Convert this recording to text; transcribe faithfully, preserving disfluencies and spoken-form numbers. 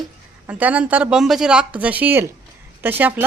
आणि त्यानंतर बंबची राख जशी येईल तशी आपलं.